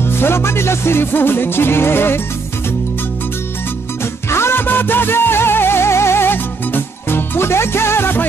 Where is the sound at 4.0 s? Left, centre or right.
Left.